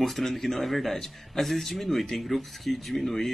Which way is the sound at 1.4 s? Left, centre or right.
Centre.